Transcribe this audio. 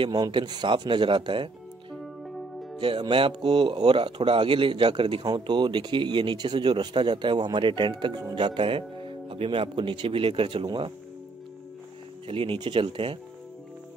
ये माउंटेन साफ नज़र आता है। मैं आपको और थोड़ा आगे ले जाकर दिखाऊं तो देखिए, ये नीचे से जो रास्ता जाता है वो हमारे टेंट तक जाता है। अभी मैं आपको नीचे भी लेकर चलूँगा, चलिए नीचे चलते हैं।